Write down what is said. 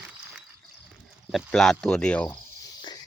ได้ปลาตัวเดียว